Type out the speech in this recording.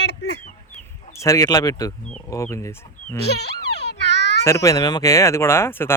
సరే ఇట్లా పెట్టు, ఓపెన్ చేసి. సరిపోయింది మేమకే అది కూడా.